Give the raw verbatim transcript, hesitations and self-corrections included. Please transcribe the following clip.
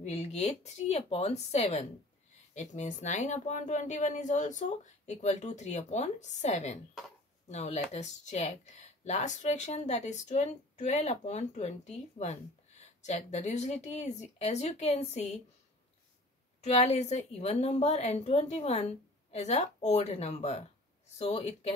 We'll get three upon seven. It means nine upon twenty-one is also equal to three upon seven. Now let us check last fraction, that is twelve upon twenty-one. Check the divisibility. As you can see, twelve is an even number and twenty-one is a odd number. So it can